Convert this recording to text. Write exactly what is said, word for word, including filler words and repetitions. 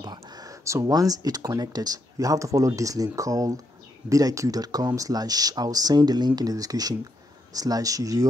So once it connected, you have to follow this link called vidiq dot com slash, I'll send the link in the description, slash.